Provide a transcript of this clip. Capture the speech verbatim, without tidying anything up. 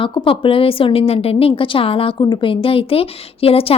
ఆకు పప్పులో వేసి వండిందంటే ఇంకా చాలా ఆకు ఉండిపోయింది. అయితే ఇలా.